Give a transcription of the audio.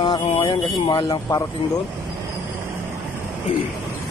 Ako ngayon kasi mahal lang parking doon.